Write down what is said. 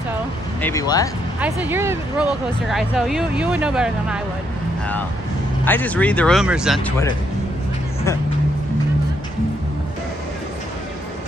So maybe what? I said you're the roller coaster guy, so you would know better than I would. Oh. I just read the rumors on Twitter.